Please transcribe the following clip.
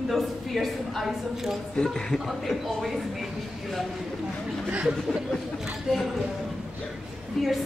Those fearsome eyes of yours, how they always make me feel ugly. There they are, fierce.